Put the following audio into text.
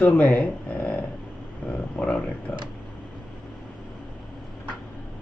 처음에 뭐라 그럴까.